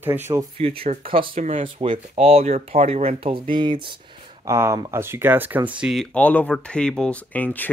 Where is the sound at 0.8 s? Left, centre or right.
Right.